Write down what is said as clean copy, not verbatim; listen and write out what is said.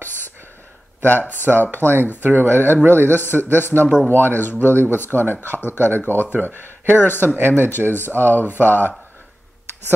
That's playing through, and really this number one is really what's going to go through it. Here are some images of some.